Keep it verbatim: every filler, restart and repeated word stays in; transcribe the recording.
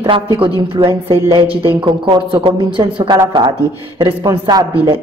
Traffico di influenze illecite in concorso con Vincenzo Calafati, responsabile.